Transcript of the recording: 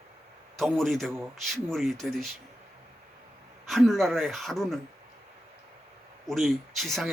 동물이 되고 식물이 되듯이 하늘나라의 하루는 우리 지상의